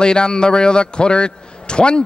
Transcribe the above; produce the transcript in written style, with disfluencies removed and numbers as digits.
Lead on the rail, the quarter, 20.